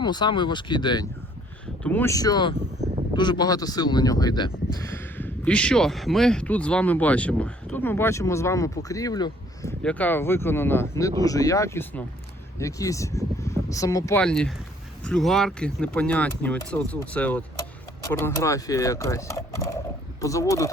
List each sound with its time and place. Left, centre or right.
0.0 s speech: centre